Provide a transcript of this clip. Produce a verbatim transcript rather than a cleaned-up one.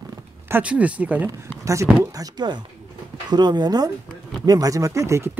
다 충전됐으니까요. 다시 놓, 다시 껴요. 그러면은 맨 마지막 게 돼 있기 때문에.